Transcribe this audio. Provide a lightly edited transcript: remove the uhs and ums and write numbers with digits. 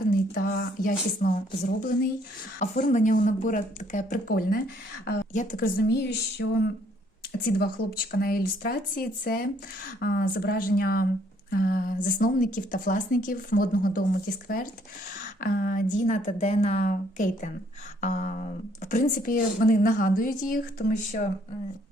Та якісно зроблений. Оформлення у набора таке прикольне. Я так розумію, що ці два хлопчика на ілюстрації — це зображення засновників та власників модного дому Dsquared Діна та Дена Кейтен. В принципі, вони нагадують їх, тому що.